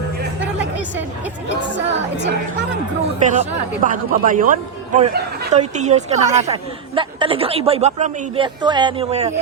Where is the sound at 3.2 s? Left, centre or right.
Right.